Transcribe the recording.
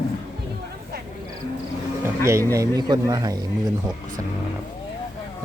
ครับ ใหญ่ๆ มีคนมาให้ 16,000 ซั่นครับ